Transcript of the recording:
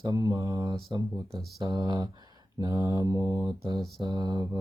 Sammāsambuddhassa. Namo tassa.